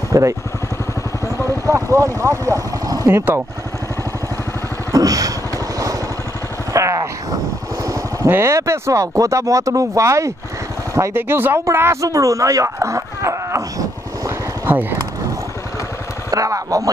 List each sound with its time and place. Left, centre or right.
0.1 s speech: right
1.7 s speech: right
3.1 s speech: right
4.9 s vehicle: right
6.7 s a sound: right
7.8 s vehicle: right
8.3 s speech: right
11.1 s speech: right
12.0 s a sound: right
14.7 s speech: right
16.3 s a sound: right